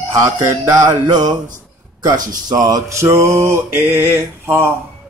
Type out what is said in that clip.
How could I lose? 'Cause she saw you in her.